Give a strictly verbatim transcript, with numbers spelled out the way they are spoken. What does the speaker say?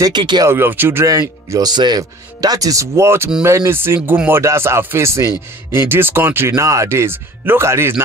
Taking care of your children yourself. That is what many single mothers are facing in this country nowadays. Look at this now.